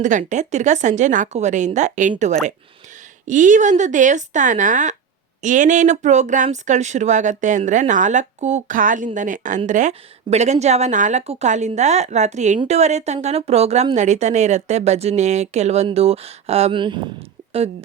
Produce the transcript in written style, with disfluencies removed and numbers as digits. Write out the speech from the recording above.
ಗಂಟೆ, ತಿರ್ಗಾ ಸಂಜೆ 4:30ಯಿಂದ 8:30. ಈ ಒಂದು ದೇವಸ್ಥಾನ ಏನೇನು ಪ್ರೋಗ್ರಾಮ್ಸ್ಗಳು ಶುರುವಾಗತ್ತೆ ಅಂದರೆ 4:15ರಿಂದನೇ, ಅಂದರೆ ಬೆಳಗಿನ ಜಾವ 4:15ರಿಂದ ರಾತ್ರಿ 8:30 ತನಕನೂ ಪ್ರೋಗ್ರಾಮ್ ನಡೀತಾನೆ ಇರುತ್ತೆ. ಭಜನೆ, ಕೆಲವೊಂದು.